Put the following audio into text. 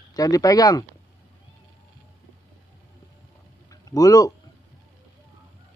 Jangan dipegang. Bulu.